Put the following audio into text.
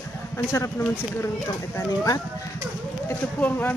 Ang sarap naman siguro nitong itanim. At ito po ang